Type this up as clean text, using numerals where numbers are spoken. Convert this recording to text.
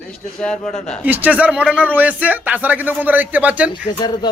স্টেচার Moderna রয়েছে। তাছাড়া কিন্তু বন্ধুরা দেখতে পাচ্ছেন।